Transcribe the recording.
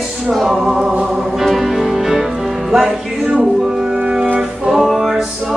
Strong, like you were for so.